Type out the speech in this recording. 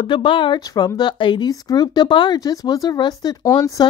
DeBarge from the 80s group DeBarges was arrested on Sunday.